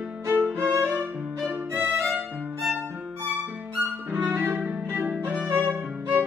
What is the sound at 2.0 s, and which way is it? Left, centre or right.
Violin, centre.